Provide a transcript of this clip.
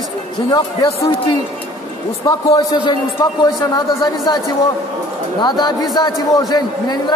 Женек, без суеты. Успокойся, Жень, успокойся. Надо завязать его. Надо обвязать его, Жень. Мне не нравится.